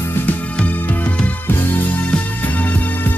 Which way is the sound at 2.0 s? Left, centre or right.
Left.